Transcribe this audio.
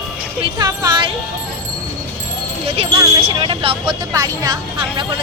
পৃথা পাল। যদিও বা আমরা সিনেমাটা ব্লগ করতে পারি না, আমরা কোনো।